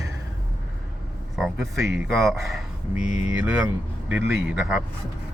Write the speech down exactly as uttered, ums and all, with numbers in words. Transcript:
สองจุดสี่ ก็มีเรื่องลิ้นหรี่นะครับ